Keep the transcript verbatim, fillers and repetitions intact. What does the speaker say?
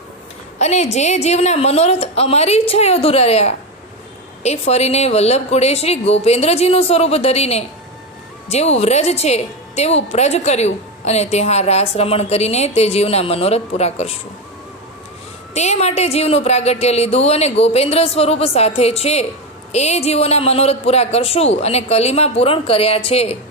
અને જે જીવના મનોરથ અમારી ઈચ્છાએ અધૂરા રહ્યા, એ ફરીને વલ્લભકુળે શ્રી ગોપેન્દ્રજીનું સ્વરૂપ ધરીને જેવું વ્રજ છે તેવું પ્રજ કર્યું અને ત્યાં રાસ રમણ કરીને તે જીવના મનોરથ પૂરા કરશું. તે માટે જીવનું પ્રાગટ્ય લીધું અને ગોપેન્દ્ર સ્વરૂપ સાથે છે એ જીવોના મનોરથ પૂરા કરશું અને કલીમાં પૂરણ કર્યા છે.